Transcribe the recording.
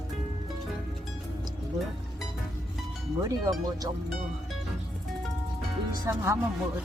뭐 머리가 뭐 좀 뭐 이상하면 뭐.